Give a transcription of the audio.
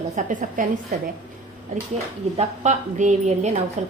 ಸಪ್ಪೆ ಸಪ್ಪೆ ಅನಿಸ್ತದೆ. ಅದಕ್ಕೆ ಈ ದಪ್ಪ ಗ್ರೇವಿಯಲ್ಲೇ ನಾವು ಸ್ವಲ್ಪ.